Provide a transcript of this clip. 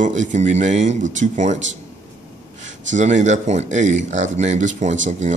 It can be named with 2 points. Since I named that point A, I have to name this point something